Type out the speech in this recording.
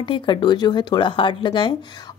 आटे का डो जो है थोड़ा हार्ड लगाएं।